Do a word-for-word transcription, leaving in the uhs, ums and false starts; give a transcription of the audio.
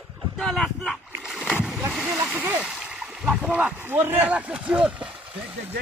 লাগছে লাগছে কি লাগছে কি লাগছে বাবা, ওরে লাগছে শিওর। দেখ দেখ।